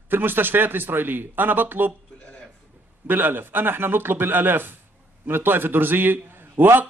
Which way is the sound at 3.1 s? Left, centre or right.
Right.